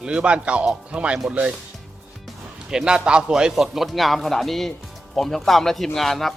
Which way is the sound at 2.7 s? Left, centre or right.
Centre.